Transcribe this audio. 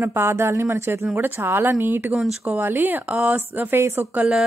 మన పాదాలని మన చేతులను కూడా చాలా నీట్గా ఉంచుకోవాలి. ఫేస్ ఒక కలర్.